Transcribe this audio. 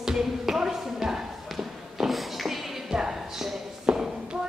7, 8, раз, 3, 4, 5, 6, 7, 8.